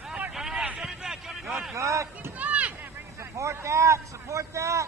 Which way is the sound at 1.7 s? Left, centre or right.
Right.